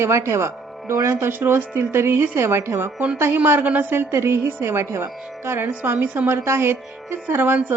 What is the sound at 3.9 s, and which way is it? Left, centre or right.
Speech, right.